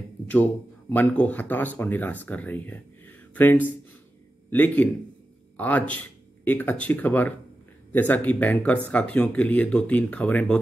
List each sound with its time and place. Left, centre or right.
0.3 s speech: centre